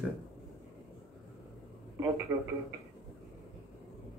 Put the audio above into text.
Okay.